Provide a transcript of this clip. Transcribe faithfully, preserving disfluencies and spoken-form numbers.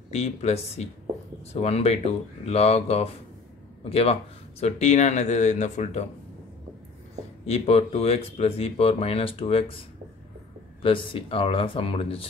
t plus c. So one by two log of, ஓகேவா? So டீனா என்னது? இந்த full term e power two x plus e power minus two x plus c. அவ்வளோதான், some முடிஞ்சிச்சு.